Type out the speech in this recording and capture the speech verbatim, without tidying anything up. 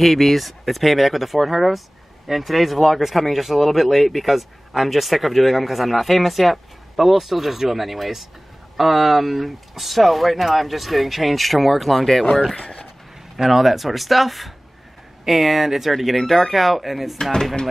Hey bees, it's Payback with the Foreign Hardos, and today's vlog is coming just a little bit late because I'm just sick of doing them because I'm not famous yet, but we'll still just do them anyways. Um, so right now I'm just getting changed from work, long day at work, and all that sort of stuff. And it's already getting dark out, and it's not even like